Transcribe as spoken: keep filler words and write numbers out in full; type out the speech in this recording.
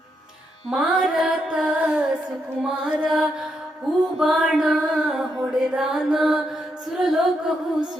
ಮಾರಾತ Sukumara ಹೂಬಾಣ ಹೊಡೆದಾನ Suraloka.